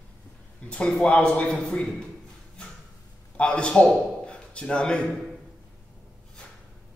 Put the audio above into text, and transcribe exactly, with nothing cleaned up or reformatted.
I'm twenty-four hours away from freedom. Out of this hole. Do you know what I mean?